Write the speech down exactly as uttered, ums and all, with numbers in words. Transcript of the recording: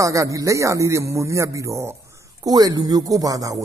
ကဒီလက်ရာလေးတွေမွန်မြတ်ပြီးတော့ကိုယ့်ရဲ့လူမျိုးကိုယ့်ဘာသာကို။